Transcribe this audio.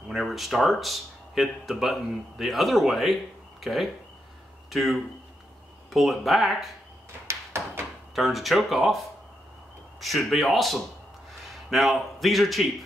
Whenever it starts, hit the button the other way, okay, to pull it back, turns the choke off. Should be awesome. Now, these are cheap.